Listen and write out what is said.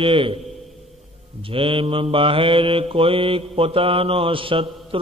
જેમ બહાર કોઈક પોતાનો શત્રુ.